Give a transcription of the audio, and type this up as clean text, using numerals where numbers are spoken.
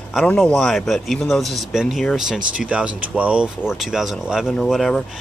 I don't know why, but even though this has been here since 2012 or 2011 or whatever,